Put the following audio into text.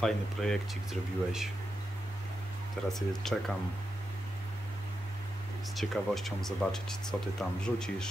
Fajny projekcik zrobiłeś. Teraz czekam z ciekawością zobaczyć, co ty tam wrzucisz.